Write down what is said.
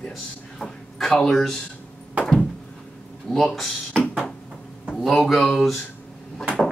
This. Colors, looks, logos.